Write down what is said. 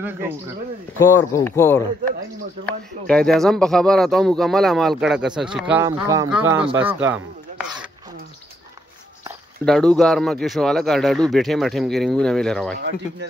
کور کو کور۔ قائد اعظم په خبره ته مکمل عمل کړه کسک چې کام کام کام بس کام۔ ډاډو ګارما کې شو، هلکه ډاډو بیټې مټې کې رنګونه ویل روای۔